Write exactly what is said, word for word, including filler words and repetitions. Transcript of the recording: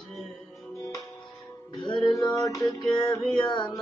घर लौट के भी आना।